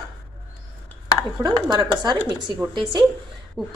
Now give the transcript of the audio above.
ఇప్పుడు మరొకసారి మిక్సీ కొట్టేసి ఉప్పు.